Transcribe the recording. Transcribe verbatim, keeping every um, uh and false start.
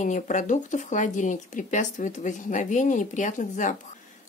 Продуктов в холодильнике препятствует возникновению неприятных запахов.